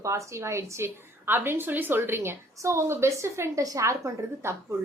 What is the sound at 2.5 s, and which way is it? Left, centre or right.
A woman's voice, right.